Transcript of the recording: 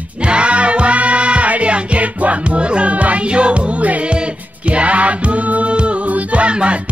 Na warĩa angĩ kwa mũrũ wa Hiũue Kiambu.